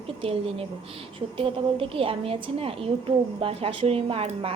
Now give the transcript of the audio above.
একটু তেল দিয়ে নেব। সত্যি কথা বলতে কি, আমি আছে না ইউটিউব বা শাশুড়ি মা আর মা।